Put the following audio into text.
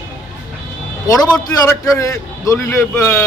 পরবর্তী আরেকটা দলিলে।